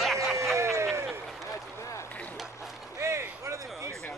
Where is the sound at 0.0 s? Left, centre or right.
Centre.